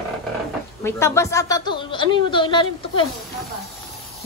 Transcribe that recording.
May tabas ata to. Ano yung daw ilalim to, kuya?